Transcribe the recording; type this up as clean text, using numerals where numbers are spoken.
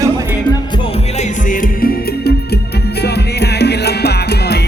พระเอกน้ำโชควิไลศิลป์ ช่วงนี้หากินลำบากหน่อย